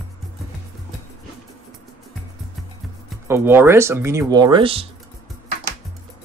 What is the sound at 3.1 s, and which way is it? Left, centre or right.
Speech, centre.